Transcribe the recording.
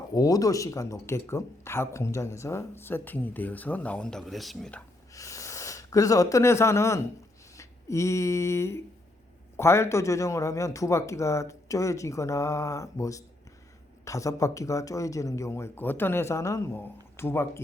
5도씨가 높게끔 다 공장에서 세팅이 되어서 나온다 그랬습니다. 그래서 어떤 회사는 이 과열도 조정을 하면 두 바퀴가 쪼여지거나 뭐 다섯 바퀴가 쪼여지는 경우가 있고, 어떤 회사는 뭐 두 바퀴.